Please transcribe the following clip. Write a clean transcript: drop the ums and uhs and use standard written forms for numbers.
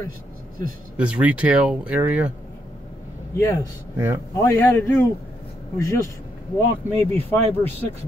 This retail area? Yes. Yeah. All you had to do was just walk maybe 5 or 6